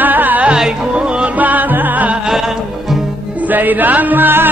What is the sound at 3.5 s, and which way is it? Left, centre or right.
Music, right.